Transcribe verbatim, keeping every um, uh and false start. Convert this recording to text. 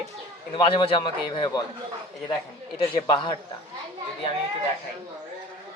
কিন্তু মাঝে মাঝে আমাকে এইভাবে বলে। এই যে দেখেন, এটার যে বাহারটা যদি আমি একটু দেখাই।